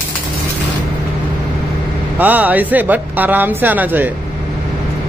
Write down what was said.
हाँ ऐसे, बट आराम से आना चाहिए।